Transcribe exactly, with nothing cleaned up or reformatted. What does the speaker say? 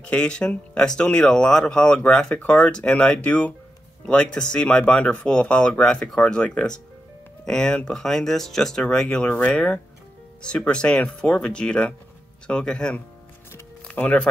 I still need a lot of holographic cards, and I do like to see my binder full of holographic cards like this. And behind this, just a regular rare Super Saiyan four Vegeta. So look at him. I wonder if I